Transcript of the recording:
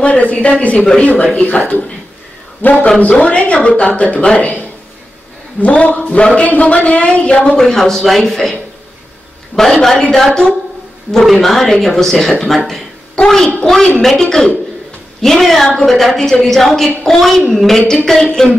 उम्र रसीदा किसी बड़ी उम्र की खातून है, वो कमजोर है या वो ताकतवर है, वो वर्किंग वुमन है या वो कोई हाउसवाइफ है, वल वालिदातु वो बीमार है या वो सेहतमंद है। कोई मेडिकल, ये मैं आपको बताती चली जाऊं कि कोई मेडिकल।